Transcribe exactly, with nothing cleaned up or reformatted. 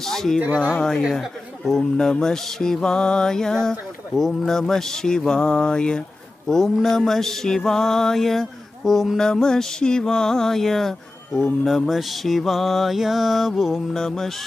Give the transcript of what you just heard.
శివాయ, ఓం నమ శివాయ, ఓం నమ శివాయ, ఓం నమ శివాయ, ఓం నమ శివాయ, ఓం నమ శివాయ, ఓం నమ.